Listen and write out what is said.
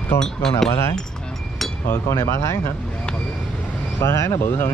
Con nào 3 tháng? Rồi con này 3 tháng hả? 3 tháng nó bự hơn.